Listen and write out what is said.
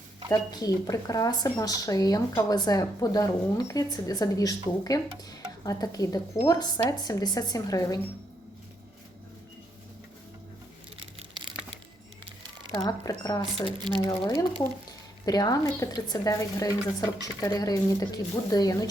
Такі прикраси, машинка везе подарунки, це за дві штуки. А такий декор, сет 77 гривень. Так, прикраси на ялинку. Пряники 39 гривень, за 44 гривні такий будиночок.